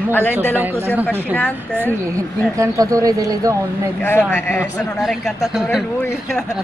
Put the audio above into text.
Alain Delon così affascinante? Sì, l'incantatore delle donne, diciamo. Beh, se non era incantatore lui.